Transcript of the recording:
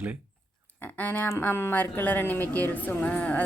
അങ്ങനെ അമ്മമാർക്കുള്ള റണ്ണിങ് മെറ്റീരിയൽസും.